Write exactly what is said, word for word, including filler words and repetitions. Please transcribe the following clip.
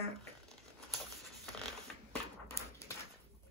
Back.